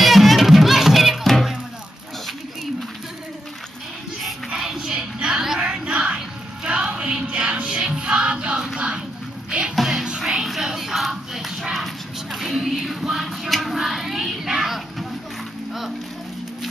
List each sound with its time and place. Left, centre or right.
0.0 s music: centre
4.6 s a sound: centre
5.6 s music: centre
9.8 s music: centre